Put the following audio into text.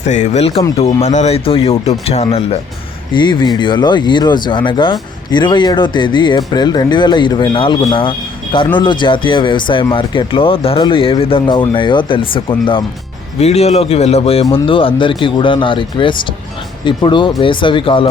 Welcome to మన రైతు YouTube channel. ఈ వీడియోలో ఈరోజు అనగా 27వ తేదీ ఏప్రిల్ 2024న కర్నూలు జాతీయ వ్యవసాయ మార్కెట్లో ధరలు ఏ విధంగా ఉన్నాయో తెలుసుకుందాం. వీడియోలోకి వెళ్ళబోయే ముందు అందరికీ కూడా నా రిక్వెస్ట్, ఇప్పుడు వేసవి కాలం.